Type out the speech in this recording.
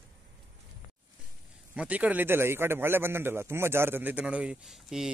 ಮತ್ತೆ ಈ ಕಡೆ ಇದೆಲ್ಲ, ಈ ಕಡೆ ಮಳೆ ಬಂದುಂಟಲ್ಲ, ತುಂಬ ಜಾರುತ್ತದೆ. ಇದು ನೋಡು, ಈ.